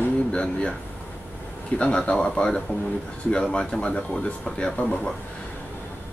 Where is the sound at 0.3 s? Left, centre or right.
Centre.